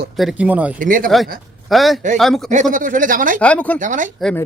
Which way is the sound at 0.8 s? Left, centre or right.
Right.